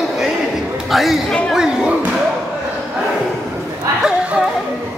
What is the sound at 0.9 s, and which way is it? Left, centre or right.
Speech, centre.